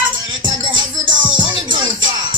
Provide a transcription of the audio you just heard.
Got the hazard on, only doing 5.